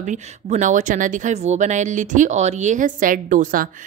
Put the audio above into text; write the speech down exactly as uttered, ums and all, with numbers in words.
अभी भुना हुआ चना दिखाई वो बना ली थी। और ये है सेट डोसा।